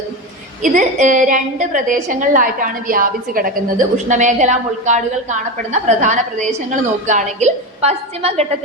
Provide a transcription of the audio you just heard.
ഇത് രണ്ട് പ്രദേശങ്ങളിലായിട്ടാണ് വ്യാപിച്ചു കിടക്കുന്നത്. ഉഷ്ണമേഖലാ മുൾക്കാടുകൾ കാണപ്പെടുന്ന പ്രധാന പ്രദേശങ്ങൾ നോക്കുകയാണെങ്കിൽ പശ്ചിമഘട്ട.